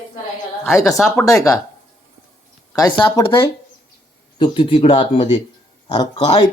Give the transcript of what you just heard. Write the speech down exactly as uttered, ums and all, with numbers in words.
आहे का सापडतंय का? काय सापडतंय? तो ती तिकडं आतमध्ये. अरे काय?